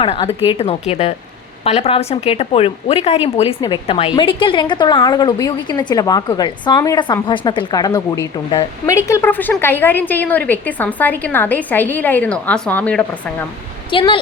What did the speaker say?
അത് കേട്ടു നോക്കിയത്. പല പ്രാവശ്യം കേട്ടപ്പോഴും ഒരു കാര്യം പോലീസിന് വ്യക്തമായി. മെഡിക്കൽ രംഗത്തുള്ള ആളുകൾ ഉപയോഗിക്കുന്ന ചില വാക്കുകൾ സ്വാമിയുടെ സംഭാഷണത്തിൽ കടന്നുകൂടിയിട്ടുണ്ട്. മെഡിക്കൽ പ്രൊഫഷൻ കൈകാര്യം ചെയ്യുന്ന ഒരു വ്യക്തി സംസാരിക്കുന്ന അതേ ശൈലിയിലായിരുന്നു ആ സ്വാമിയുടെ പ്രസംഗം. എന്നാൽ